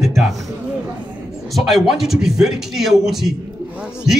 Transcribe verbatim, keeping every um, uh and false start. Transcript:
The dark. So I want you to be very clear ukuthi.